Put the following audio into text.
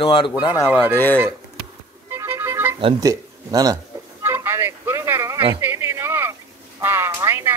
వాడు కూడా నావాడే, అంతే నానా. అదే గురుగారు, అయితే నేను ఆయన.